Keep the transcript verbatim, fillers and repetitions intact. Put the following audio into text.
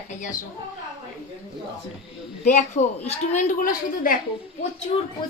দেখাই আসো। দেখো ইনস্ট্রুমেন্টগুলো শুধু দেখো, প্রচুর।